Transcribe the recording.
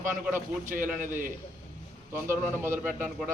పని కూడా పూర్తి చేయాలనేది తొందరలోనే మొదలు పెట్టడానికి కూడా.